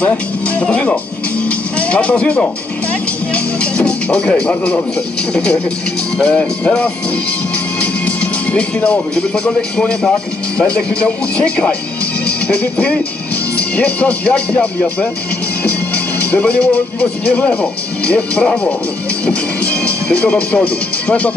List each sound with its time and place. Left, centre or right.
0.6 s speech: centre
19.2 s music: centre
20.1 s speech: centre